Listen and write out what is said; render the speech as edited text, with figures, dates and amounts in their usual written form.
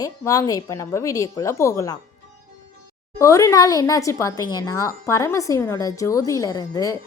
வாங்க இப்போ நம்ம வீடியோக்குள்ளே போகலாம். ஒரு நாள் என்னாச்சு பார்த்தீங்கன்னா, பரமசிவனோட ஜோதியிலிருந்து